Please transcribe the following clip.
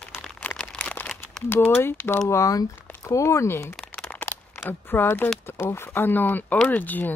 Boy Bawang Cornick, a product of unknown origin.